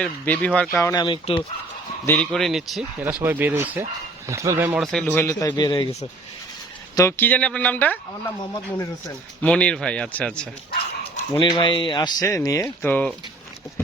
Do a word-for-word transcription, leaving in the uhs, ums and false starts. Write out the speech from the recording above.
Baby হওয়ার কারণে আমি একটু দেরি করে নিচ্ছি। এরা সবাই বের হয়েছে। রাফেল ভাই মোটরসাইকেল ঢুকাইলে তাই বের হয়ে গেছে। তো কি জানি আপনার নামটা? আমার নাম মোহাম্মদ মনির হোসেন। মনির ভাই, আচ্ছা আচ্ছা, মনির ভাই আসছে নিয়ে তো।